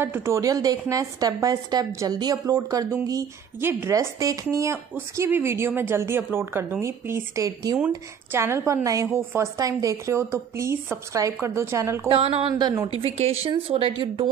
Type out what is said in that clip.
Tutorial देखना है step by step, जल्दी अपलोड कर दूंगी। ये ड्रेस देखनी है, उसकी भी वीडियो मैं जल्दी अपलोड कर दूंगी। Please stay tuned. Channel पर नए हो, फर्स्ट टाइम देख रहे हो तो प्लीज़ सब्सक्राइब कर दो चैनल को। Turn on the notification so that you don't।